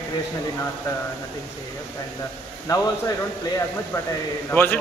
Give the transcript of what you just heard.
Recreationally, not nothing serious. And now also I don't play as much, but I love Was it